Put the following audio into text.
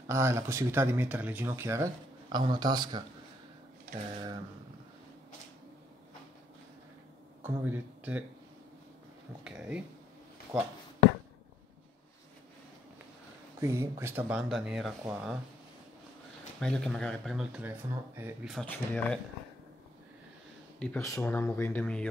Ha la possibilità di mettere le ginocchiere, ha una tasca, come vedete, ok, qua, qui questa banda nera qua, meglio che magari prendo il telefono e vi faccio vedere di persona muovendomi io.